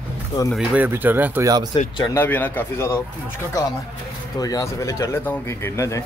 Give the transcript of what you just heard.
तो नबी भाई अभी चल रहे हैं, तो यहाँ से चढ़ना भी है ना काफ़ी ज़्यादा मुश्किल काम है, तो यहाँ से पहले चढ़ लेता हूँ कि गिर ना जाए।